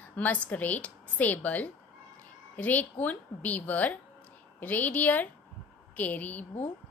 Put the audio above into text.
Muskrat, sable, raccoon, beaver, reindeer, caribou.